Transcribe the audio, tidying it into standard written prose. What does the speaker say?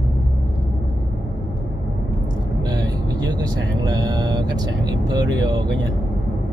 Đây, phía trước khách sạn là khách sạn Imperial cả nhà.